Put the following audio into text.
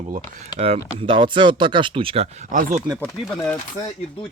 Було. Да, оце от така штучка. Азот не потрібен. Це ідуть.